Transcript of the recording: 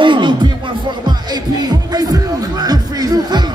You bitch wanna fuck with my AP. New freezer.